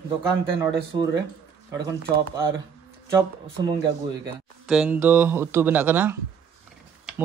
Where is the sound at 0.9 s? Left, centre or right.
Centre.